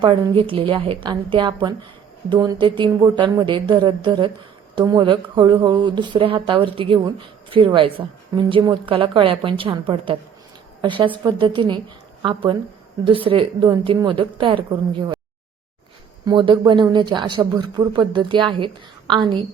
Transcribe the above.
पाडून घेतलेले आहेत आणि ते आपण 2 ते 3 बोटांमध्ये धरत धरत तो मोदक हळूहळू दुसऱ्या हातावरती घेऊन फिरवायचा, म्हणजे मोदकाला कळ्या पण छान पडतात. अशाच पद्धतीने आपण दुसरे 2-3 मोदक तयार करून घेऊ. मोदक बनवण्याच्या अशा भरपूर पद्धती आहेत आणि.